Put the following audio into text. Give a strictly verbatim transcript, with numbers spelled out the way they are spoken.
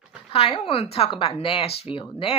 Hi, I'm going to talk about Nashville.